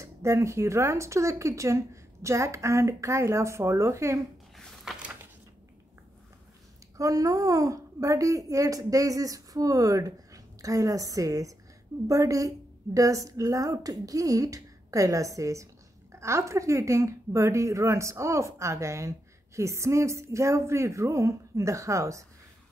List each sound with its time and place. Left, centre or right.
0.0 s a woman's voice: right
4.9 s a sound: centre
7.0 s a woman's voice: right